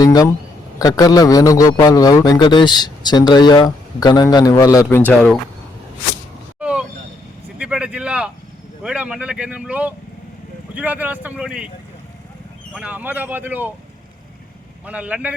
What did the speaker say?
లింగం, కక్కర్ల వేణుగోపాల్ గౌడ్, వెంకటేష్, చంద్రయ్య ఘనంగా నివాళులర్పించారు. సిద్దిపేట జిల్లా కోహెడ మండల కేంద్రంలో గుజరాత్ రాష్ట్రంలోని మన అహ్మదాబాద్లో మన లండన్.